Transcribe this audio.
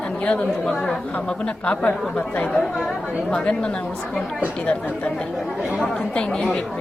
ನನಗಿರೋದೊಂದು ಮಗು, ಆ ಮಗುನ ಕಾಪಾಡ್ಕೊಂಡು ಬರ್ತಾ ಇದ್ದಾರೆ. ಮಗನ್ನ ನಾನು ಉಳಿಸ್ಕೊಂಡು ಕೊಟ್ಟಿದ್ದಾರೆ ನನ್ನ ತಂದೆ. ಅದಕ್ಕಿಂತ ಇನ್ನೇನು ಬೇಕು?